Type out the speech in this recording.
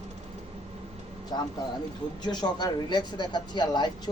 জাম colour. আমি ধৈর্য সহকারে রিল্যাক্সে দেখাচ্ছি আর লাইভ।